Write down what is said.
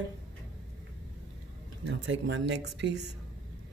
Now take my next piece.